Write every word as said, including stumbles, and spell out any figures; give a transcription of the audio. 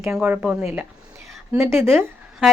കുഴപ്പമൊന്നുമില്ല. എന്നിട്ടിത്.